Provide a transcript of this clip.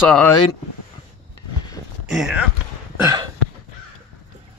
Side. And